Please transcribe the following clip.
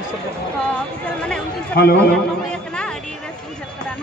ᱦᱚᱸ, ᱚᱯᱷᱤᱥᱤᱭᱟᱞ ᱢᱟᱱᱮ ᱩᱱᱠᱤᱱ ᱥᱟᱞᱟᱜ ᱧᱟᱯᱟᱢ ᱦᱩᱭ ᱟᱠᱟᱱᱟ, ᱟᱹᱰᱤ ᱵᱮᱥ ᱵᱩᱡᱷᱟᱹᱜ ᱠᱟᱱᱟ᱾